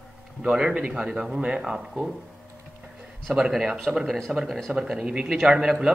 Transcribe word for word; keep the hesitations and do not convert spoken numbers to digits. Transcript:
Dollar पे दिखा देता हूँ मैं आपको। सब्र करें आप, सब्र करें, सब्र करें, सब्र करें। ये वीकली चार्ट मेरा खुला।